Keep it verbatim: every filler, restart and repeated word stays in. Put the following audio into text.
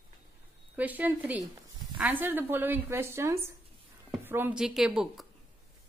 Question three. Answer the following questions from G K book.